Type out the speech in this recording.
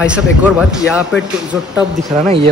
भाई साहब एक और बात, यहाँ पे जो टब दिख रहा है ना, ये।